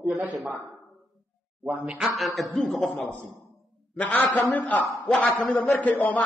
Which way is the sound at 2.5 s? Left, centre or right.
Centre.